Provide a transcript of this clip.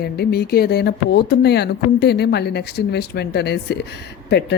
మీకు ఏదైనా పోతున్నాయి అనుకుంటేనే మళ్ళీ నెక్స్ట్ ఇన్వెస్ట్మెంట్ అనేసి పెట్టండి.